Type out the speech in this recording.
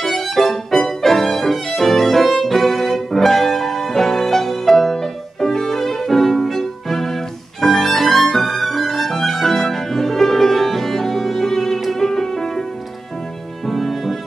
(no speech)